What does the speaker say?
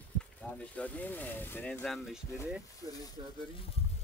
بندش دادیم، برنج هم بهش بده. برنج داریم.